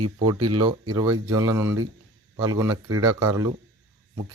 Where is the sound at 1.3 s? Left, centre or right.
Centre.